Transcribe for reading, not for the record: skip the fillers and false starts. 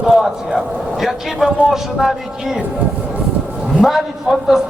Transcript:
Ситуація, які би може навіть фантастичні.